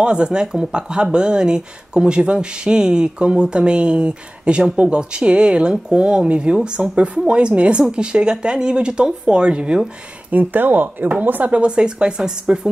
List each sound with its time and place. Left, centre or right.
0.0 s speech: right
10.3 s speech: right
11.5 s speech: right